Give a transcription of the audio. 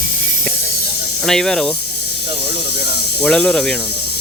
ಅಣ್ಣ, ಇವ್ಯಾರವು? ಒಳಲು ರವಿ ಅಣ್ಣ ಅಂತ.